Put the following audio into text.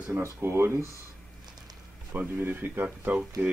Nas cores, pode verificar que está ok.